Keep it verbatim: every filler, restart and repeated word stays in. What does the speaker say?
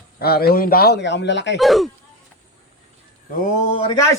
Pareho yung dahon, kaya kami lalaki. So, ari guys.